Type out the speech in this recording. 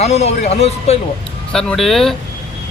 ಕಾನೂನು ಅವರಿಗೆ ಅನ್ವಯಿಸುತ್ತೋ ಇಲ್ವೋ? ಸರ್ ನೋಡಿ.